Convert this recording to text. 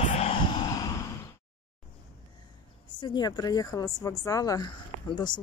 Сегодня я проехала с вокзала до